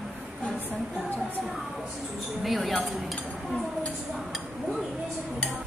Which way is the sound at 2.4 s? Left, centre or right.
Centre.